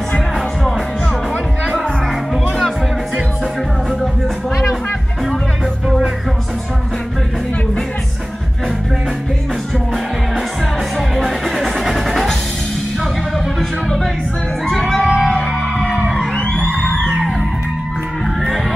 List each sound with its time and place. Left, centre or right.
11.1 s music: centre
13.6 s music: centre
14.7 s music: centre
15.2 s music: centre